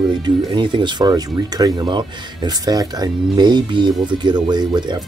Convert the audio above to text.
Really do anything as far as recutting them out. In fact, I may be able to get away with, after